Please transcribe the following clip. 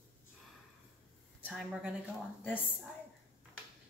Time we're going to go on this side.